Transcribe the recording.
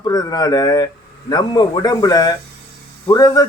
சாப்பிட்றதுனால நம்ம உடம்புல புரத